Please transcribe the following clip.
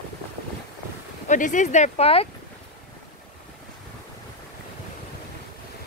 Oh, this is their park.